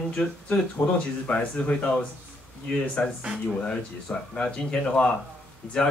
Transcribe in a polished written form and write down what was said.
就这个活动其实本来是会到1月31我才会结算。那今天的话，你只要。